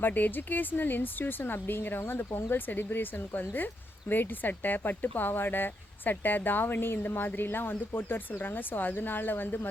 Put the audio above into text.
But educational institution அப்படிங்கிறவங்க அந்த பொங்கல் செலிப்ரேஷனுக்கு வந்து வேட்டி சட்டை, பட்டு பாவாடை சட்டை, தாவணி இந்த மாதிரிலாம் வந்து போட்டு வர சொல்கிறாங்க. ஸோ அதனால வந்து.